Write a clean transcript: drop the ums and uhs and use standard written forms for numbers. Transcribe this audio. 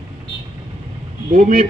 భూమి.